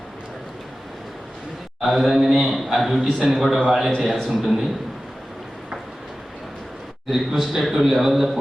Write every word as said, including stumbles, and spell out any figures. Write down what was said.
ఆ విధంగానే ఆ డ్యూటీస్ అన్ని కూడా వాళ్ళే చేయాల్సి ఉంటుంది. Requested to level the.